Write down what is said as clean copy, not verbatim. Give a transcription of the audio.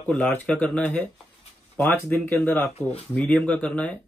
आपको लार्ज का करना है, 5 दिन के अंदर आपको मीडियम का करना है।